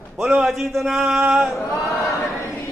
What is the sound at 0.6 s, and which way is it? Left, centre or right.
A man's voice, centre.